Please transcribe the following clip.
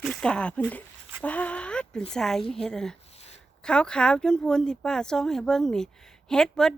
มีกาเพิ่นป๊าดเป็นสายอยู่เห็ดอะนะ ขาวๆจนพูนที่ป้าซ่องให้เบิ่งนี่เห็ดเบิด